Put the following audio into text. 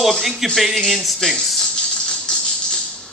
Of incubating instincts.